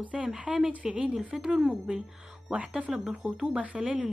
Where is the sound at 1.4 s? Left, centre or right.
Centre.